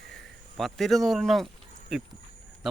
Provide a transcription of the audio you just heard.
100-200 എണ്ണം.